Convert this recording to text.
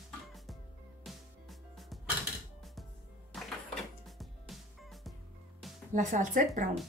La salsa è pronta.